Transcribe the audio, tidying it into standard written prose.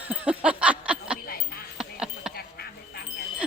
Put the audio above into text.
เขามีหลายท่าไม่เหมือนกันท่าไม่ซ้ำกัน